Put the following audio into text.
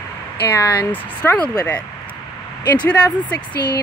and struggled with it. In 2016,